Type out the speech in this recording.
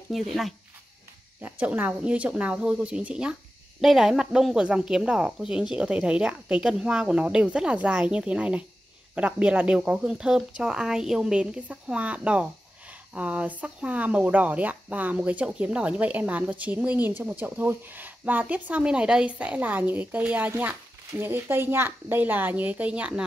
Như thế này. Chậu nào cũng như chậu nào thôi cô chú anh chị nhé. Đây là cái mặt bông của dòng kiếm đỏ, cô chú anh chị có thể thấy đấy ạ. Cái cần hoa của nó đều rất là dài như thế này này. Và đặc biệt là đều có hương thơm cho ai yêu mến cái sắc hoa đỏ, sắc hoa màu đỏ đấy ạ. Và một cái chậu kiếm đỏ như vậy em bán có 90.000 cho một chậu thôi. Và tiếp sang bên này đây sẽ là những cái cây nhạn, những cái cây nhạn, đây là những cái cây nhạn.